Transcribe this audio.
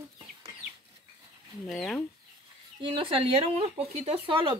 Vean. Y nos salieron unos poquitos solos.